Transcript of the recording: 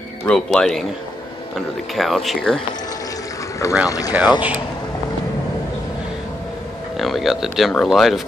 Rope lighting under the couch here, around the couch. And we got the dimmer light, of